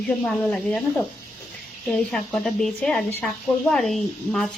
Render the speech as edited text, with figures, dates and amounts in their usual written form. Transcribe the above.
ভীষণ ভালো লাগে জানো তো। তো এই শাক কটা বেছে আজ শাক করবো আর এই মাছ।